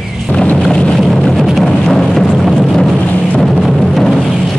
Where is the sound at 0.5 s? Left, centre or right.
Centre.